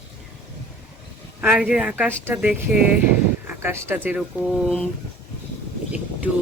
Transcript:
আর যে আকাশটা দেখে, আকাশটা যেরকম একটু।